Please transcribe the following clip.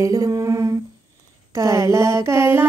കളകള.